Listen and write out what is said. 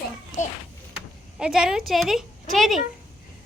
జరుగు, చేది చేది.